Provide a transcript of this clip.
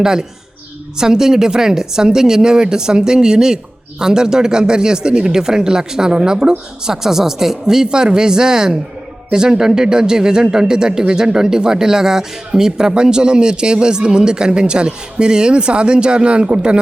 ఉండాలి. Something different, something innovative, something unique. అందరితోటి compare చేస్తే నీకు డిఫరెంట్ లక్షణాలు ఉన్నప్పుడు సక్సెస్ వస్తాయి. V for vision. Vision 2020, vision 2030, vision 2040 లాగా మీ ప్రపంచంలో మీరు చేయవలసింది ముందు కనిపించాలి. మీరు ఏమి సాధించాలని అనుకుంటున్నారు?